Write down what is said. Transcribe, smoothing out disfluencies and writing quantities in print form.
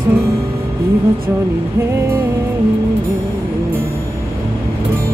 已不再年輕。